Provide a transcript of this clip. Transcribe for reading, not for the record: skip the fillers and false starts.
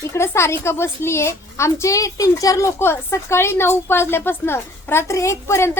इकडे सारिका बसली आहे. आमचे 3-4 लोक सकाळी 9 वाजल्यापासून रात्री 1 पर्यंत.